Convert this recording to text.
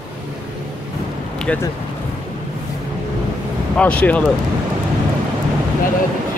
Get this. Oh shit, hold up.